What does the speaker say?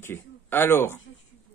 Alors.